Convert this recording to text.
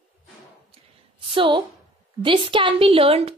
So this can be learned.